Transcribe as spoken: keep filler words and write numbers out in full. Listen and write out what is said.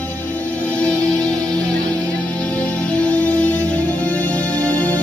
(no speech)